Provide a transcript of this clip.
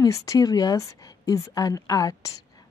Mysterious is an art.